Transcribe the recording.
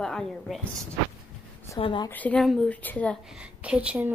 But on your wrist. So I'm actually going to move to the kitchen.